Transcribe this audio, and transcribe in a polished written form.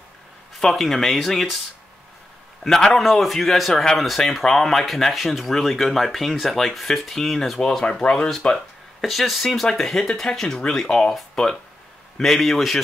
Fucking amazing. Now, I don't know if you guys are having the same problem. My connection's really good. My ping's at like 15 as well as my brother's, but it just seems like the hit detection's really off. But maybe it was just